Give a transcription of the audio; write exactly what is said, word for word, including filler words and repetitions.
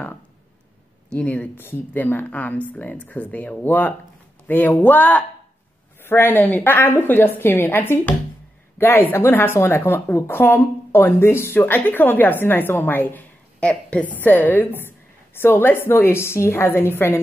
You need to keep them at arm's length because they are what? They are what? Frenemy. Ah, uh, look who just came in. Auntie, guys, I'm going to have someone that come will come on this show. I think some of you have seen her in some of my episodes. So let's know if she has any frenemies.